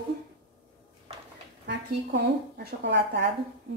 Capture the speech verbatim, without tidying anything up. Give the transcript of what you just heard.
Aqui com achocolatado.